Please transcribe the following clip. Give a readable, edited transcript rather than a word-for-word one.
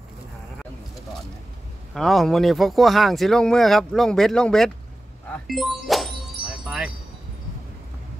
ต้องอยู่ไปก่อนนะ เอามื้อนี้พ่อครัวห้างสิลงมือครับ ลงเบ็ด ลงเบ็ด ไปไป